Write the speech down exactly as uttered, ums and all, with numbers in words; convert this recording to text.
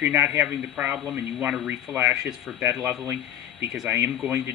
If you're not having the problem and you want to reflash this for bed leveling, because I am going to